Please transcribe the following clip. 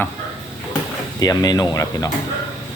เตรียมเมนูแล้วพี่น้อง.